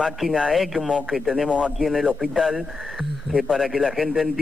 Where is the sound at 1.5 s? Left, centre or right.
Right.